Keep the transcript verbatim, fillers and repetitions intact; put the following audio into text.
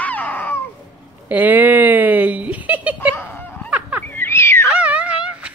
এই।